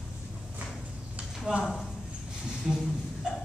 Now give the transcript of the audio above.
Wow.